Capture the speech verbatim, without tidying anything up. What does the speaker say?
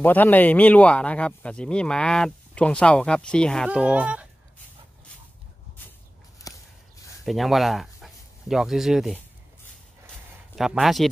บ่ท่านได้มีรั้วนะครับก็สิมีหมาช่วงเช้าครับสี่ห้าตัว เป็นหยังบ่ล่ะ หยอกซื่อๆติ ครับหมาสี